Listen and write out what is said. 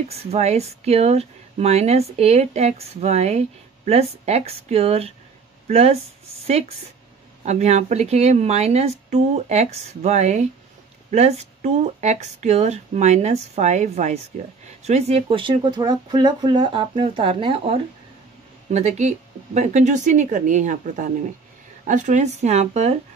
6y square minus 8xy plus x square plus 6, अब यहाँ पर लिखेंगे minus 2xy plus 2x square minus 5y square। Students, ये question को थोड़ा खुला खुला आपने उतारना है और मतलब कि कंजूसी नहीं करनी है यहाँ पर उतारने में। अब स्टूडेंट्स, यहाँ पर।